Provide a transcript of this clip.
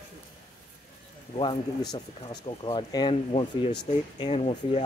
Go out and get yourself a Costco card, and one for your estate, and one for your